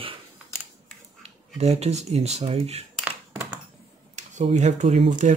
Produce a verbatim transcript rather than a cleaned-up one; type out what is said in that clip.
That is inside. So we have to remove that.